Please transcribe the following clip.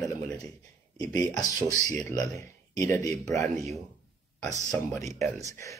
Le muŋ ne ti, i be i associate la le. Either they brand you as somebody else.